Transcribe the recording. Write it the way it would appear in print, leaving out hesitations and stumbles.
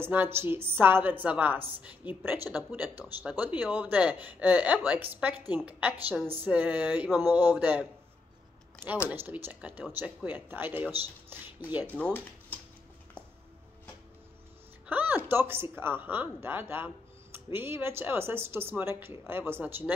Znači, savjet za vas. I pre će da bude to. Šta god vi ovde, evo, expecting actions imamo ovde. Evo, nešto vi čekate, očekujete. Ajde još jednu. Ha, toxic, aha, da. Vi već, evo, sve što smo rekli, evo, znači.